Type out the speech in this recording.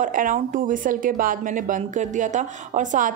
और around 2 whistle के बाद मैंने बंद कर दिया था। और साथ